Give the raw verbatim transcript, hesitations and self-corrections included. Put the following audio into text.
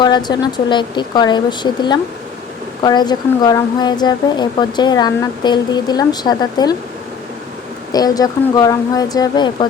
করার জন্য চুলায় একটি কড়াই বসিয়ে দিলাম। কড়াই যখন গরম হয়ে যাবে এ পর্যায়ে রান্নার তেল দিয়ে দিলাম, সাদা তেল। তেল যখন গরম হয়ে যাবে এ।